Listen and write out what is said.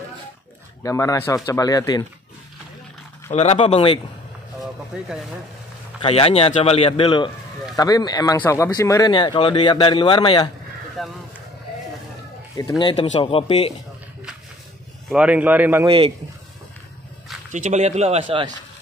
Gambarnya sok coba liatin. Ular apa, Bang Wik? Kalau kopi kayaknya. Kayaknya coba lihat dulu. Ya. Tapi emang sawo kopi sih meren ya kalau dilihat dari luar mah ya. Hitam. Hitamnya hitam sawo kopi. Keluarin, keluarin, Bang Wik. Coba lihat dulu, awas, awas.